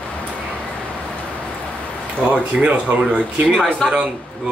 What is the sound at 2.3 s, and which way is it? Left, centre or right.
Speech, right.